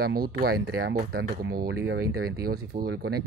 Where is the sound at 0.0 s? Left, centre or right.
Right.